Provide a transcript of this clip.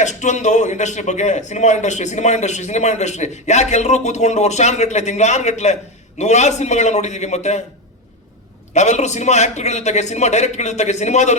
ಅಷ್ಟೊಂದು ಇಂಡಸ್ಟ್ರಿ ಬಗ್ಗೆ? Cinema industry, cinema industry, cinema industry ಯಾಕೆ ಎಲ್ಲರೂ ಕೂತ್ಕೊಂಡು ವರ್ಷಾನ್ಗಟ್ಲೆ, ತಿಂಗಳಾನ್ಗಟ್ಲೆ ನೂರಾರು ಸಿನಿಮಾಗಳನ್ನ ನೋಡಿದೀವಿ. ಮತ್ತೆ ನಾವೆಲ್ಲರೂ ಸಿನಿಮಾ ಆಕ್ಟರ್ಗಳ ಜೊತೆಗೆ, ಸಿನಿಮಾ ಡೈರೆಕ್ಟರ್ಗಳ ಜೊತೆಗೆ, ಸಿನಿಮಾದವ್ರ.